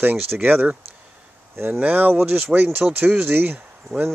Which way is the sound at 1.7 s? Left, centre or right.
Right.